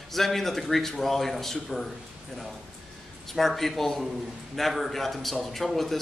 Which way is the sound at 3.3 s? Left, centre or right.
Centre.